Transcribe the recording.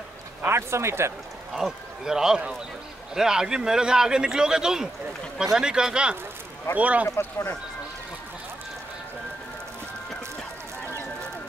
800 metre. आओ इधर आओ। अरे आगे मेरे से आगे निकलोगे तुम, पता नहीं कहाँ कहाँ। और आओ।